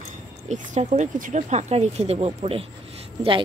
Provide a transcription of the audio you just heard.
Extra করে কিছুটা ফাঁকা রেখে দেবো ওপরে জায়গা।